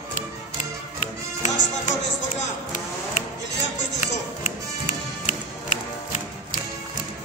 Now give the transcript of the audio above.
Наш покорный слуга Илья Кузнецов.